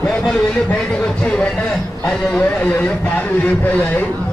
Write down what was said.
లోపలి వెళ్ళి బయటికి వచ్చి వెంటనే అయ్యయ్యో అయ్యయ్యో పాలు విరిగిపోయాయి.